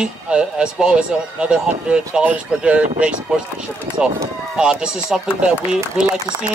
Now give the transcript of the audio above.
as well as another $100 for their great sportsmanship. And so this is something that we like to see.